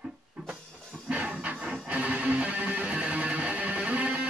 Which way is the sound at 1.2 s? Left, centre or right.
Right.